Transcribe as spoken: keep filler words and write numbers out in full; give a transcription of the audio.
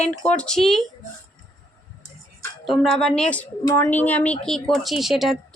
And করছি। তোমরা আবার নেক্সট মর্নিং আমি কি করছি সেটা।